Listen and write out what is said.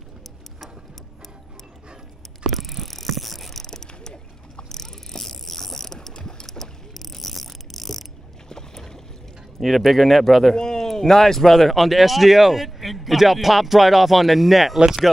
Need a bigger net, brother. Whoa. Nice, brother, on the SDO. It just popped right off on the net. Let's go.